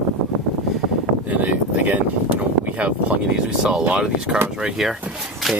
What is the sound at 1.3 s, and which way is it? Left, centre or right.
Speech, right.